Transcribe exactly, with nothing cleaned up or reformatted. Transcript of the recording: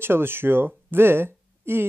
Çalışıyor ve